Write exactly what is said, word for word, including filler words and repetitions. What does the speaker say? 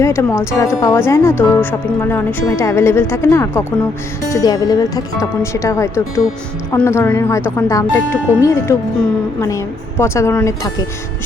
এটা মল ছাড়া তো পাওয়া যায় না, তো শপিং মলে অনেক সময় এটা অ্যাভেলেবেল থাকে না, আর কখনো যদি অ্যাভেলেবেল থাকে তখন সেটা হয়তো একটু অন্য ধরনের হয়, তখন দামটা একটু কমিয়ে একটু মানে পচা ধরনের থাকে।